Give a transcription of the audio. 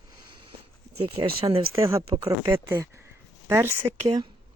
Тільки я ще не встигла покропити персики.